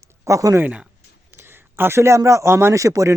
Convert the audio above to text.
কখনোই না। আসলে আমরা অমানুষে পরিণত।